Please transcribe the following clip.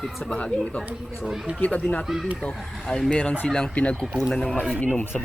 Sa bahaging ito. So makikita din natin dito ay meron silang pinagkukunan ng maiinom sa